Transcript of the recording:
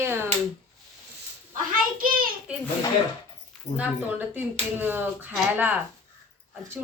हाय की. तीन तीन नातवंड, तीन तीन खायला आणि.